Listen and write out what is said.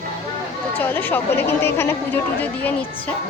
তো চলো, সকলে কিন্তু এখানে পুজো টুজো দিয়ে নিচ্ছে।